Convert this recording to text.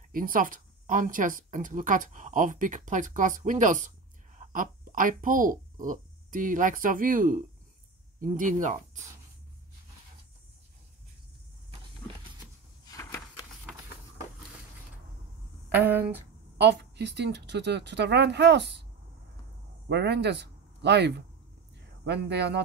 In soft armchairs and look out of big plate glass windows. I pull the likes of you. Indeed not. And off he steamed to the round house, where reindeers live when they are not.